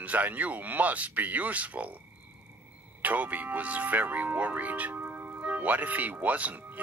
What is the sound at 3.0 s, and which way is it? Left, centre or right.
Speech, right.